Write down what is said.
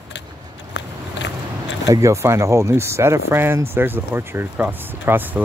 I'd go find a whole new set of friends. There's the orchard across the